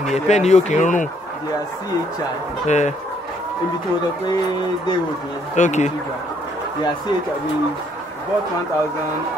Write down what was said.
Yẹn pen yóò kí ń rùn. They are CHI. Ibi tí mo sọ pé dé road yẹn. They are CHI. We bought 1,000.